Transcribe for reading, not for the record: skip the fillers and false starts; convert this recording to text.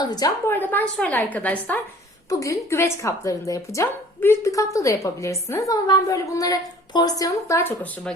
Alacağım. Bu arada ben şöyle arkadaşlar, bugün güveç kaplarında yapacağım. Büyük bir kapta da yapabilirsiniz ama ben böyle bunları porsiyonluk daha çok hoşuma